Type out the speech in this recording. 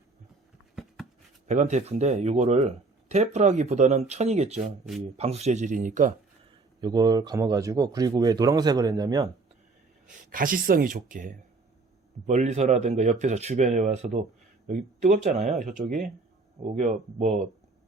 배관 테이프인데 이거를 테이프라기보다는 천이겠죠. 이 방수 재질이니까 이걸 감아가지고, 그리고 왜 노란색을 했냐면 가시성이 좋게 멀리서라든가 옆에서 주변에 와서도 여기 뜨겁잖아요. 저쪽이 오겨 뭐.